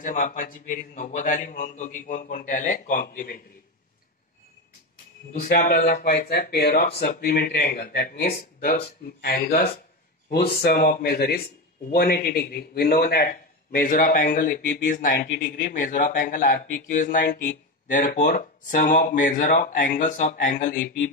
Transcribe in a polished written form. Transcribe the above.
मापांची berries 90 आली, म्हणून दोघी कोण कोणते आले? कॉम्प्लिमेंटरी. दुसऱ्या आपल्याला दाखवायचं आहे pair of supplementary angle, that means the angles whose sum of measure is 180 degree. We know that measure of angle APB is 90 degree, measure of angle RPQ is 90. Therefore, sum of measure of angles of angle APB.